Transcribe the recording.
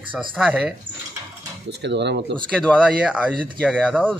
संस्था है उसके द्वारा, मतलब उसके द्वारा ये आयोजित किया गया था। और।